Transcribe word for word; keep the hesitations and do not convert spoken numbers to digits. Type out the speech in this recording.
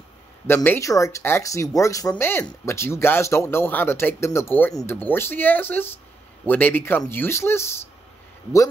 The matriarch actually works for men, but you guys don't know how to take them to court and divorce the asses when they become useless? Women.